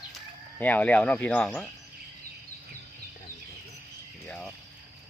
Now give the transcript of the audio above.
แห้วแล้วเนาะพี่น้องเนาะ เดี๋ยว